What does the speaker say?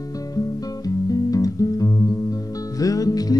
Wirklich.